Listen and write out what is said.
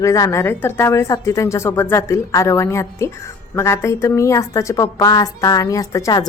जाणार आहेत, तर त्यावेळेस हत्ती त्यांच्यासोबत जातील, आरव आणि हत्ती. मग आता इथं मी, आस्ताचे पप्पा, आस्था आणि आस्ताचे आजोबा.